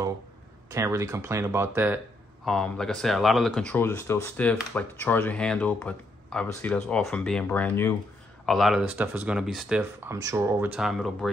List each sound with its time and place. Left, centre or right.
0.7 s speech: centre